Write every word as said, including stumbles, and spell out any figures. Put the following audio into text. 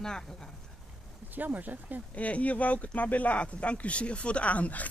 Nagelaten. Dat is jammer zeg, ja. Hier wou ik het maar bij laten. Dank u zeer voor de aandacht.